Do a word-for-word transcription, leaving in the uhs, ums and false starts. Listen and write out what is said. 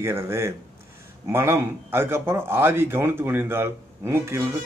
மனம் அதுக்கப்புறம் ஆதி கவனித்து கொண்டிருந்தால் மூக்கிலிருந்து.